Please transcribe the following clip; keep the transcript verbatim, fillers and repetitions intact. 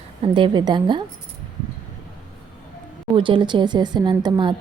అదేవిధంగా పూజలు చేసేసినంత మాత్రం.